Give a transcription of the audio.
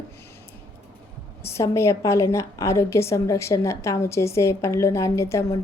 సమయ పాలన, ఆరోగ్య సంరక్షణ, తాము చేసే పనిలో నాణ్యత.